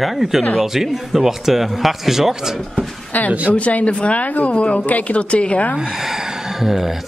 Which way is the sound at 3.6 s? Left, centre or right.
Left.